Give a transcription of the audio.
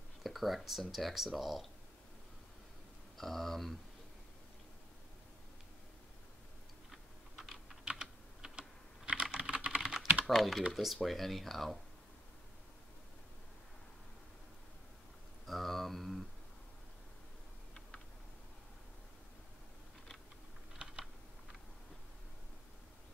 the correct syntax at all. Probably do it this way anyhow.